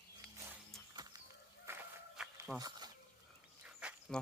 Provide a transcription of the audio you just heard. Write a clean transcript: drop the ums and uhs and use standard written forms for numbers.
На.